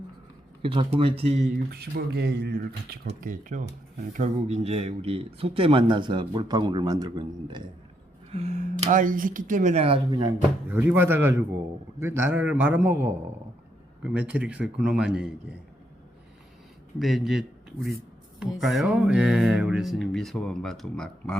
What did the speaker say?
그 자코메티 60억의 인류를 같이 걷게 했죠. 결국 이제 우리 소떼 만나서 물방울을 만들고 있는데, 아, 이 새끼 때문에 내가 아주 그냥 열이 받아가지고 그 나라를 말아먹어. 그 매트릭스 그놈 아니에요, 이게. 근데 이제 우리 볼까요? 예, 우리 스님 미소만 봐도 막.